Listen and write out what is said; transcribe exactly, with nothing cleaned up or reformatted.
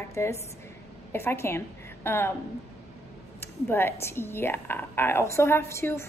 Practice if I can. Um, but yeah, I also have to.